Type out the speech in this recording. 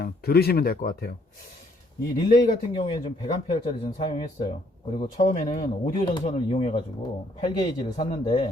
들으시면 될 것 같아요. 이 릴레이 같은 경우에는 좀 100A짜리 좀 사용했어요. 그리고 처음에는 오디오 전선을 이용해 가지고 8게이지를 샀는데.